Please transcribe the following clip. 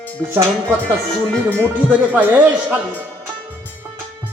বিচারণ কর্তা চুলির মুঠি ধরে কয়, এ শালি।